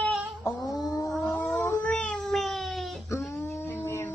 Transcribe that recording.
Oh.